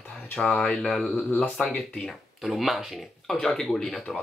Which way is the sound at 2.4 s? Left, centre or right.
Centre.